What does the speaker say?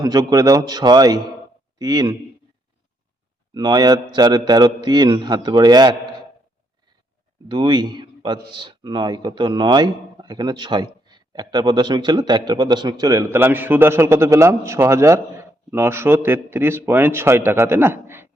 যোগ করে দাও, 6 3 9 আর 4 13, 3 হাতে পারে 1 2 5 9, কত 9, এখানে 6, একটার পর দশমিক ছিল তো একটার পর দশমিক চলে এলো। তাহলে আমি সুদ আসল কত পেলাম? 6933.6 টাকা, তাই না?